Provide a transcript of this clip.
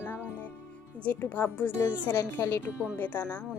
না, মানে যে একটু ভাব বুঝলে স্যালাইন খাইলে একটু কমবে তা না।